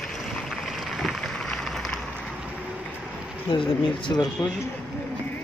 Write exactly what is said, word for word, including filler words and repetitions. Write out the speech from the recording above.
Мына жерде милициялар көп жүр.